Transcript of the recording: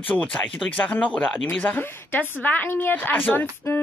So Zeichentricksachen noch oder Anime-Sachen? Das war animiert, ansonsten.